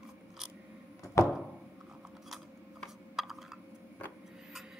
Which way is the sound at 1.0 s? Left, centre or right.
Left.